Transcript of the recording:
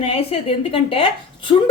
వేసేది ఎందుకంటే చుండు.